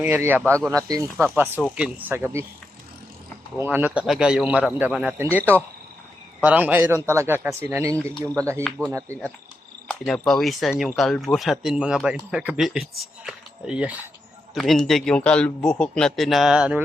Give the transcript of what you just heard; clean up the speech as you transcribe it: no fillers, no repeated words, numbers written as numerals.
Area bago natin papasukin sa gabi. Kung ano talaga yung maramdaman natin dito. Parang mayroon talaga kasi nanindig yung balahibo natin at pinagpawisan yung kalbo natin, mga bay, mga kabiits. Ayan. Tumindig yung kalbuhok natin na ano.